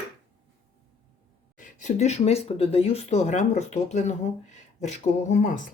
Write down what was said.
Сюди ж в миску додаю 100 г розтопленого вершкового масла.